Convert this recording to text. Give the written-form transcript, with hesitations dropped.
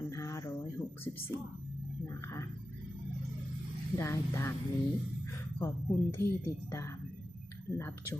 2564 นะคะ ได้ตามนี้ ขอบคุณที่ติดตาม รับชม